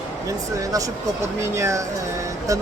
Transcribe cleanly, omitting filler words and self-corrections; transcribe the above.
Więc na szybko podmienię ten.